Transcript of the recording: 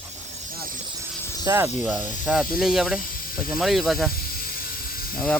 ચા પીવા આવે, ચા પી લઈએ આપણે, પછી મળીએ પાછા. હવે.